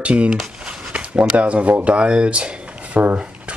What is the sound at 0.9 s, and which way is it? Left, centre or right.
Speech, right.